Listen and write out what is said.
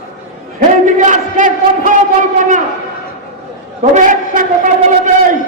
সেই দিকে আজকে কথাও বলবো না, তবে একটা কথা বলে দেই।